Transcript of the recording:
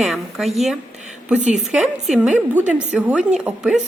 Схемка є. По цій схемці ми будемо сьогодні описувати.